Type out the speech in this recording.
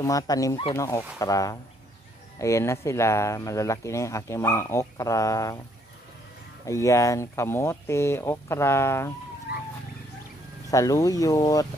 Mga tanim ko ng okra. Ayan na sila. Malalaki na yung aking mga okra. Ayan, kamote, okra, saluyot.